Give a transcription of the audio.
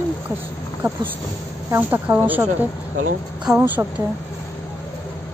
Капуст. Ягонта калон шабде. Калон? Калон шабде.